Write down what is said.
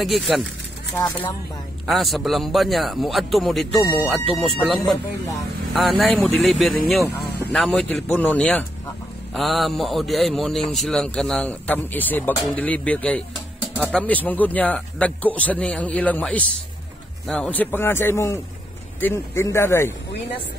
Gikan? Sa Balamban. Ah, sa Balamban niya, muadto mo dito, muadto mo sa Balamban. Deliver lang. Ah, nay mo deliver ninyo. Namoy telepono niya. Oo. Ah, mao di ay morning silang kanang tamis ni bagong deliver kay tamis man gud niya, dagko sa ni ang ilang mais. Na unsay pangalan sa imong tinda day? Winas.